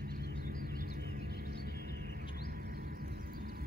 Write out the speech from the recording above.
(no speech)